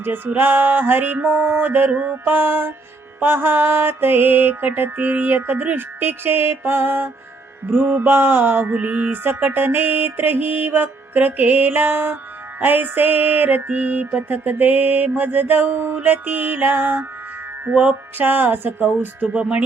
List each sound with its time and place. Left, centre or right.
0.0 s mantra: right
17.7 s speech: right